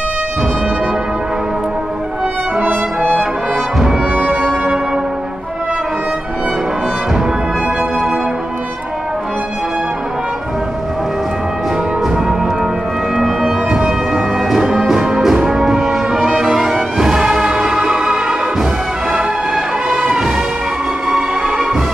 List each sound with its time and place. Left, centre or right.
2.6 s brass instrument: right
13.1 s music: centre
15.3 s brass instrument: centre
16.3 s music: centre
21.1 s music: centre